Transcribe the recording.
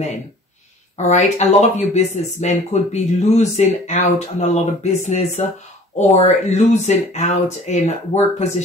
All right. A lot of you businessmen could be losing out on a lot of business or losing out in work position.